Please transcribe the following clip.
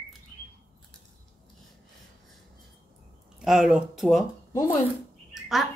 Alors toi, Moumoun. Ah.